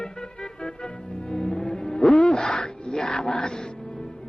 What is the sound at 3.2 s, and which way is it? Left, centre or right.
Music, left.